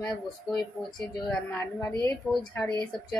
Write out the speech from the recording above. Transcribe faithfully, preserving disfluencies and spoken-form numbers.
मैं उसको भी पोछे, जो अलमारी उलमारी यही पोछ झाड़ यही सब।